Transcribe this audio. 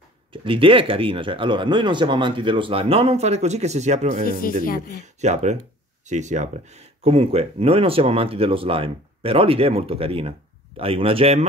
Cioè, l'idea è carina, cioè, allora, noi non siamo amanti dello slime. No, non fare così che se si apre... Sì, si apre. Si apre? Sì, si apre. Comunque, noi non siamo amanti dello slime, però l'idea è molto carina. Hai una gemma.